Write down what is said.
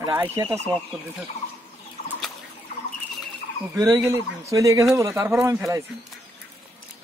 আইসি একটা শখ করতেছে, ও বেরোয় গেলে চলে গেছে বলে, তারপরেও আমি ফেলাইছি।